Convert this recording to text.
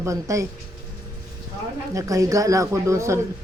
Bantay. Nakahiga lang ako doon sa.